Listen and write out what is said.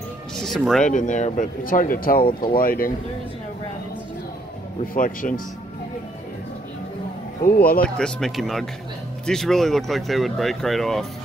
I see some red in there, but it's hard to tell with the lighting. There is no red, it's just reflections. Oh, I like this Mickey mug. These really look like they would break right off.